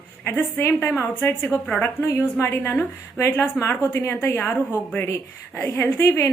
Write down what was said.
At the same time outside ಸಿಗೋ ಪ್ರಾಡಕ್ಟ್ನು use ಮಾಡಿ ನಾನು ವೆಯ್ಟ್ ಲಾಸ್ ಮಾಡ್ಕೋತೀನಿ ಅಂತ ಯಾರೂ ಹೋಗಬೇಡಿ. ಹೆಲ್ತಿ.